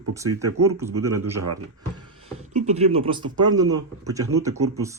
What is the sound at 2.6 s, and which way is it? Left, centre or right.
Speech, centre.